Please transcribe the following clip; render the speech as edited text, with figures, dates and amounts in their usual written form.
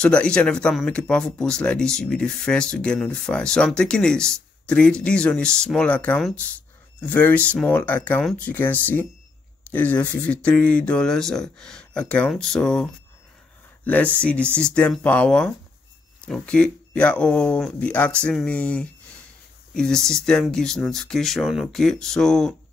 So that each and every time I make a powerful post like this, you'll be the first to get notified. So I'm taking a trade. This is on a small account, very small account. You can see this is a $53 account. So let's see the system power. Okay, they are all be asking me if the system gives notification. Okay, so.